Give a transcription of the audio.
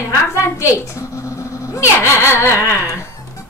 Have that date. Yeah.